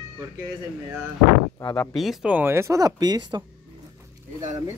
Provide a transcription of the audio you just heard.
Porque ese me da. Ah, da pisto, eso da pisto.